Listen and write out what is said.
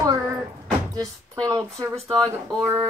Or just plain old service dog, or